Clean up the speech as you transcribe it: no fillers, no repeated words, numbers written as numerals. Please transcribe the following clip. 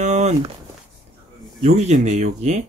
여기겠네요, 여기.